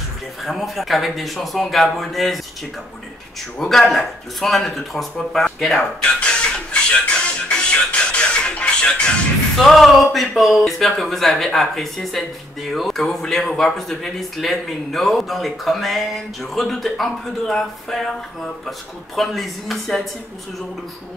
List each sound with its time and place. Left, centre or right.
0.4 s speech: centre
3.5 s speech: centre
6.0 s music: left
9.6 s speech: centre